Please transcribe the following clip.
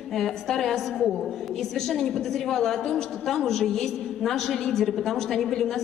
Старый Оскол. И совершенно не подозревала о том, что там уже есть наши лидеры, потому что они были у нас.